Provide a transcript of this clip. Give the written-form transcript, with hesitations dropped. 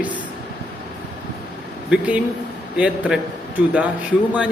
Became a threat to the human.